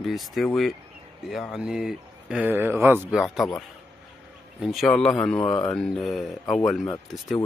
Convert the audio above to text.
بيستوي يعني غصب يعتبر. ان شاء الله أول ما بتستوي.